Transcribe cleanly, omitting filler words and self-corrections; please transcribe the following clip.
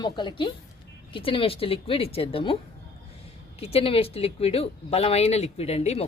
మొక్కలకి kitchen waste liquid ఇచ్చేద్దాము. Kitchen waste liquid బలమైన liquid అండి.